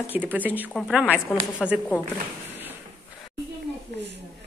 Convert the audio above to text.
Aqui, depois a gente compra mais quando for fazer compra.